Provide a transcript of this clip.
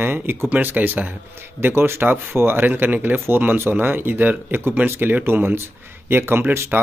Equipments कैसा है। देखो स्टाफ अरेंज करने के लिए 4 मंथ्स होना, इधर इक्विपमेंट्स के लिए 2 मंथ्स। ये कंप्लीट स्टॉक।